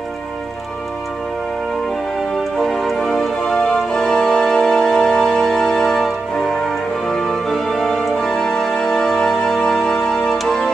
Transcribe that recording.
(no speech)